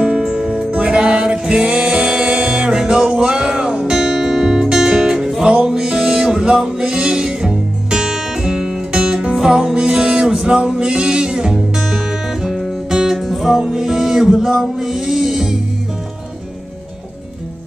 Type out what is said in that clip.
Without a care in the world. If only you were lonely. If only you was lonely. If only you were lonely.